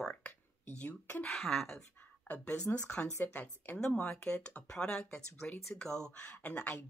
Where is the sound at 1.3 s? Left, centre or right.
Centre.